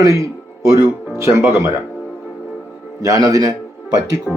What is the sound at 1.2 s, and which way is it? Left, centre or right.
Speech, right.